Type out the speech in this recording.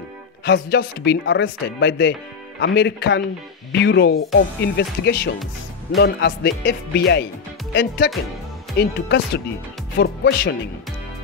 Has just been arrested by the American Bureau of Investigations, known as the FBI, and taken into custody for questioning.